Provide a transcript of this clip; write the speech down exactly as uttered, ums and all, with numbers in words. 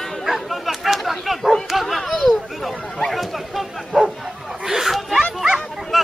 Come back, come back, come, come back. Come back, come back.